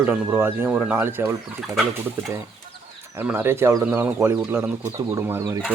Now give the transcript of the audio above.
வந்து ப்ரோ, அதையும் ஒரு 4 சேவல் பிடிச்சி கடையில் கொடுத்துட்டேன். அது மாதிரி நிறைய சேவல் இருந்தாலும் கோழி கூட்டில் இருந்து கொத்து போடும். மாறி மாதிரி. இப்போ.